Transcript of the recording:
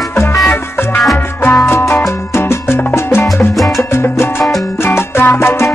(no speech)